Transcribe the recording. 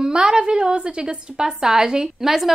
Maravilhoso, diga-se de passagem. Mas o meu